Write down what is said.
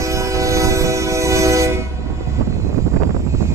(no speech)